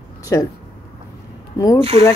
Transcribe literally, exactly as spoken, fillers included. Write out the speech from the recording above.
ચલો, મૂળ પુરા.